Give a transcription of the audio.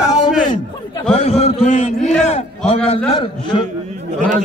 Amin. To'yxo'r to'yingni qolganlar shu.